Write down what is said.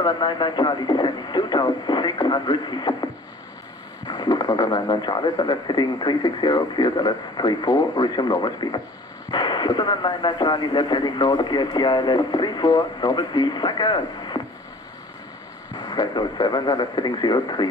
99 Charlie descending 2,600 feet. Lufthansa 99 Charlie, left heading 360, cleared LS 34, resume normal speed. Lufthansa 99 Charlie, left heading north, cleared ILS 34, normal speed, danke. Flight 07, left heading 03.